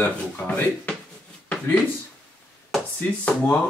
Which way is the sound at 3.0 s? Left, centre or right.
Centre.